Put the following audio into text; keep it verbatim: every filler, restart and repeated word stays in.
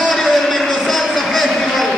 Del Mendosalsa Festival.